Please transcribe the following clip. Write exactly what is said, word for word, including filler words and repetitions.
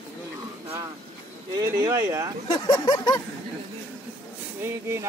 ఏ లేవయ్యా.